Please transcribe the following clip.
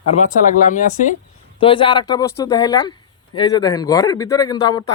আর বাচ্চা লাগলে আমি আছি। তো এই যে আর একটা বস্তু দেখাইলাম, এই যে দেখেন ঘরের ভিতরে কিন্তু আবার।